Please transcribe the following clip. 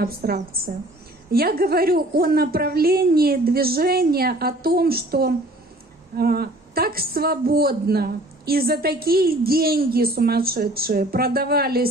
Абстракция. Я говорю о направлении движения, о том, что так свободно и за такие деньги сумасшедшие продавались.